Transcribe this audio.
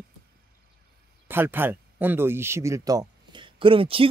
88, 온도 21도. 그러면 지금